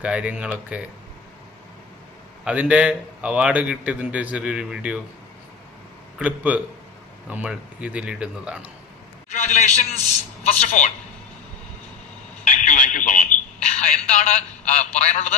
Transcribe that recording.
കാര്യങ്ങളൊക്കെ. അതിന്റെ അവാർഡ് കിട്ടിയതിന്റെ ചെറിയൊരു വീഡിയോ ക്ലിപ്പ് നമ്മൾ ഇതിലിടുന്നതാണ്. Congratulations, first of all. Thank you, thank you so much. എന്താണ് പറയാനുള്ളത്?